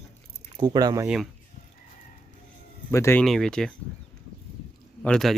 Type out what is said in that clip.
કુકડામાં એમ બધાય નહીં વેચે, અડધા જ.